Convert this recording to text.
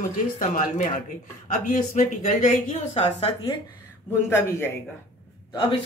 मुझे इस्तेमाल में आ गई। अब ये इसमें पिघल जाएगी और साथ साथ ये भुनता भी जाएगा। तो अब।